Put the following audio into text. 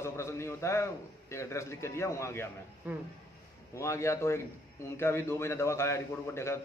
Operation नहीं होता है, एक एड्रेस लिख के दिया, वहाँ गया मैं। वहाँ गया तो एक उनका भी 2 महीना दवा खाया, रिपोर्ट वोपोर्ट देखा।